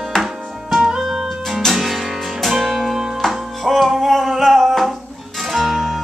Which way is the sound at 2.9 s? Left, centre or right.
Centre.